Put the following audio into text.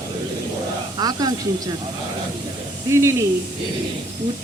ఆకాంక్షించారు. దీనిని పూర్తి.